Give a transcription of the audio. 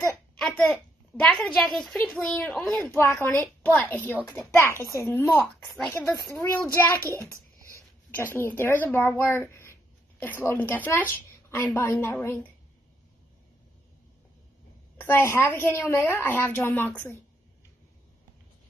At the back of the jacket, it's pretty plain. It only has black on it, but if you look at the back, it says Mox, like it's a real jacket. Trust me, if there is a barbed wire exploding deathmatch, I am buying that ring. Because I have a Kenny Omega, I have Jon Moxley.